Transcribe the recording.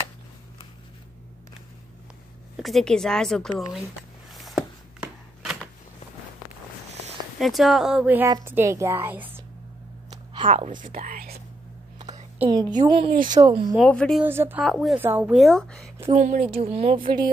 Looks like his eyes are glowing. That's all we have today, guys. Hot Wheels, guys. And if you want me to show more videos of Hot Wheels, I will. If you want me to do more videos.